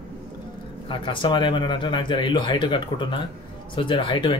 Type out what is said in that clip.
ఆ కస్టమర్ ఏమన్నాడంటే, నాకు జర ఇల్లు హైట్ కట్టుకుంటున్నా, సో జర హైట్.